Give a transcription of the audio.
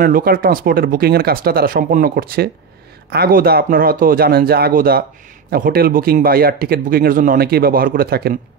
Local ট্রান্সপোর্টের বুকিংয়ের কাজটা তারা সম্পন্ন করছে। আগোদা, আপনারা হয়তো জানেন যে Agoda hotel booking বা এয়ার টিকিট বুকিংয়ের জন্য অনেকেই ব্যবহার করে থাকেন।